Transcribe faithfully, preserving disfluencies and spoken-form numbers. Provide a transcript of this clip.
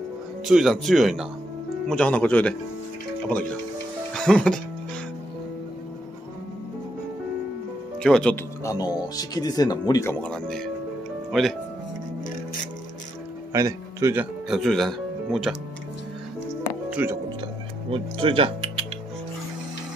つゆちゃん強いな。もうちゃんほなこっちおいで。あ、また来た。また。今日はちょっと、あの、仕切りせんの無理かもわからんね。おいで。はいね、つゆちゃん、あ、つゆちゃん、もうちゃん。つゆちゃんこっちだね。もう、つゆちゃん。